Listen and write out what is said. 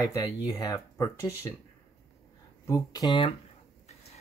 That you have partitioned. Boot Camp.